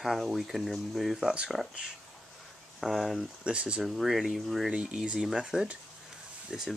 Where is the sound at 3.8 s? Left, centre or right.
Centre.